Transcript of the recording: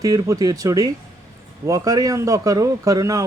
తీర్పు తీర్చుడి, ఒకరియందొకరు కరుణ.